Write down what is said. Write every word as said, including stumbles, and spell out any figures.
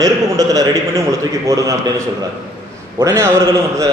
நெருப்பு குண்டத்தில் ரெடி பண்ணி உங்களை தூக்கி போடுவேன் அப்படின்னு சொல்கிறார். உடனே அவர்களும்.